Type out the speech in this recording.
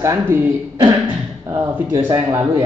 Kan di video saya yang lalu ya.